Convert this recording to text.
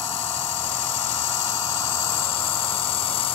(no speech)